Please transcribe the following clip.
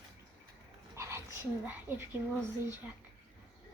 Evet, şimdi ip gibi uzayacak.